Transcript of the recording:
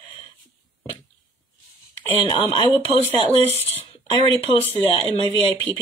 And I will post that list. I already posted that in my VIP